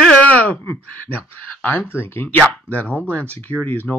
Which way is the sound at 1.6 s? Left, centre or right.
Left.